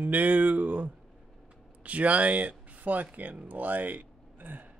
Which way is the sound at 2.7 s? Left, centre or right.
Right.